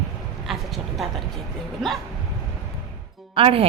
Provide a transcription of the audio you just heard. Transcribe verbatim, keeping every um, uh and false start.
আচ্ছা চলো, তাড়াতাড়ি যেতে হবে না। আর হ্যাঁ।